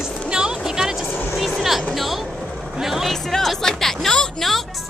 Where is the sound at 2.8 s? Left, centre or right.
Centre.